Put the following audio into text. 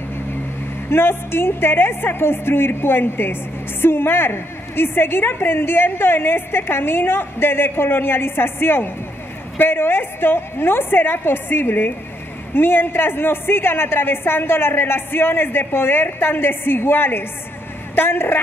Nos interesa construir puentes, sumar y seguir aprendiendo en este camino de decolonialización. Pero esto no será posible mientras nos sigan atravesando las relaciones de poder tan desiguales, tan